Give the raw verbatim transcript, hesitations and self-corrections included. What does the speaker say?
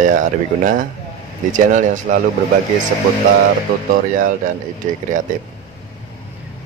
Saya Ari Wiguna di channel yang selalu berbagi seputar tutorial dan ide kreatif.